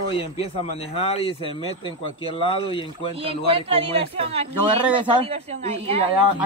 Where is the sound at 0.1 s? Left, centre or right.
Centre.